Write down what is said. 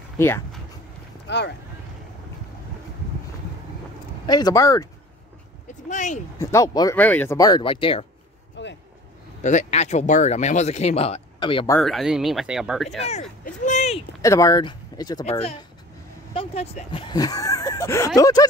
Yeah. All right. Hey, it's a bird. It's a plane. No, wait, wait, wait, there's a bird right there. Okay. There's an actual bird. I mean, I wasn't kidding about it. I mean, a bird. I didn't mean by say a bird. It's a bird. It's a plane. It's a bird. It's just a bird. Don't touch that. Don't touch.